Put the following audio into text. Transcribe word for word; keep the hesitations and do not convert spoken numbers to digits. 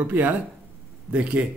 Propiedad de que.